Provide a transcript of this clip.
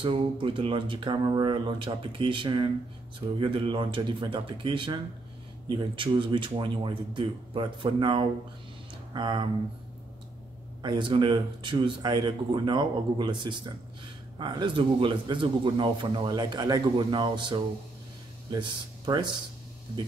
So put to launch the camera, launch application. So if you have to launch a different application, you can choose which one you want to do. But for now, I just gonna choose either Google Now or Google Assistant. Let's do Google Now for now. I like Google Now, so let's press.